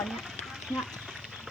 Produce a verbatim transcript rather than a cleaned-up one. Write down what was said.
เนี่ย